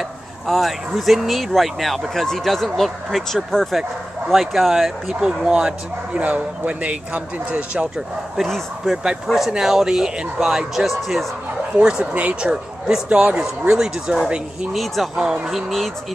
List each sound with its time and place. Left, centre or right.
0.5 s speech: centre
8.5 s speech: centre
8.9 s speech: centre
12.0 s speech: right
14.7 s speech: centre